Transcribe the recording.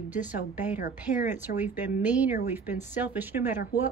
Disobeyed our parents, or we've been mean, or we've been selfish, no matter what